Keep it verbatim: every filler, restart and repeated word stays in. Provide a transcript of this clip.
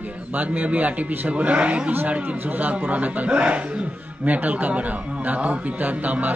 गया। बाद में अभी आर्टिफिशियल बना, ये भी साढ़े तीन सौ साल पुराना कल्प है, मेटल का बना हुआ, धातु, पीतल, तांबा।